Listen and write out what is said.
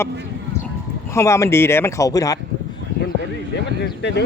เฮาว่ามันดีแต่มันเข้าพฤหัส มันบ่ดีเดี๋ยวมันจะ